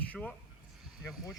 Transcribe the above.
Що я хочу.